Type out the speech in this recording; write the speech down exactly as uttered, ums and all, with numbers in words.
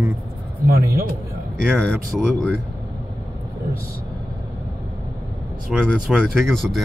Money, oh yeah. Yeah, absolutely. Of course. That's why that's why they're taking so damn.